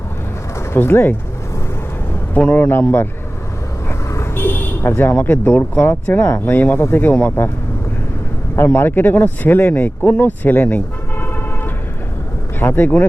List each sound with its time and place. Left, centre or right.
0.7 s speech: left
2.3 s speech: left
3.8 s vehicle: left
5.8 s speech: left
8.5 s speech: left